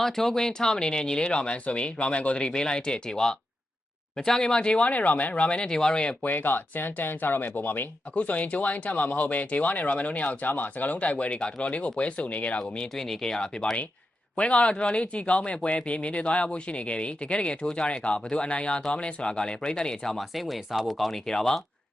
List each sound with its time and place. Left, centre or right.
0.0 s speech: centre
6.2 s speech: left
8.1 s speech: left
12.8 s speech: centre
14.3 s speech: left
20.1 s speech: centre